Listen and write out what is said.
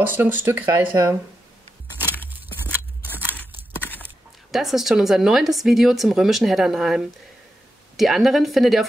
Ausstellungsstück reicher. Das ist schon unser 9. Video zum römischen Heddernheim. Die anderen findet ihr auf